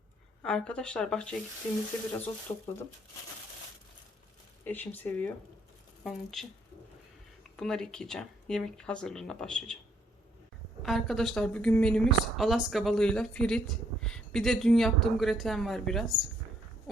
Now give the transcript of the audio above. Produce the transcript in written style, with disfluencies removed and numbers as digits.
Arkadaşlar, bahçeye gittiğimizde biraz ot topladım. Eşim seviyor. Onun için. Bunları yıkayacağım. Yemek hazırlığına başlayacağım. Arkadaşlar, bugün menümüz Alaska balığıyla frit. Bir de dün yaptığım graten var biraz.